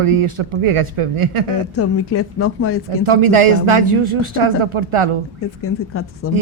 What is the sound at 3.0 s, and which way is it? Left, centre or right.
Speech, right.